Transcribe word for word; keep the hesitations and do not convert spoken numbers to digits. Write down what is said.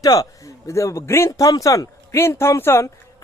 Green Thompson, green Thomson.